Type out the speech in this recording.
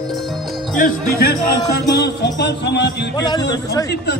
यस विशेष अवसरमा सौपाल समाज युकेको संक्षिप्त।